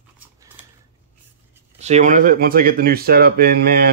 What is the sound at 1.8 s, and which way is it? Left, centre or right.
Speech, right.